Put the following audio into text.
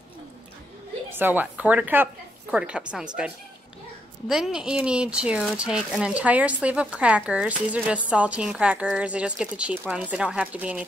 So what, quarter cup? Quarter cup sounds good. Then you need to take an entire sleeve of crackers. These are just saltine crackers. They just get the cheap ones. They don't have to be any.